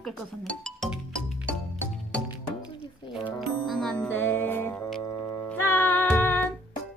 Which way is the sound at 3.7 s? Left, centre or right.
Centre.